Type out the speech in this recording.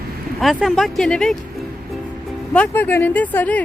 Ahsen bak kelebek. Bak bak önünde sarı.